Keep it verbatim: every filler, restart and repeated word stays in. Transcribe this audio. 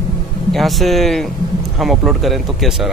यहाँ से हम अपलोड करें तो कैसा।